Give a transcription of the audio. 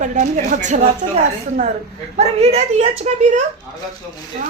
పెట్టడానికి రచ్చ రచ్చ చేస్తున్నారు. మరి వీడియో తీయొచ్చుగా మీరు. అడగచ్చు ముందే.